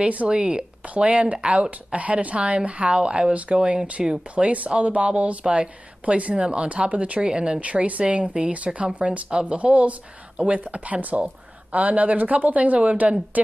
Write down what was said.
Basically planned out ahead of time how I was going to place all the baubles by placing them on top of the tree and then tracing the circumference of the holes with a pencil. Now there's a couple things I would have done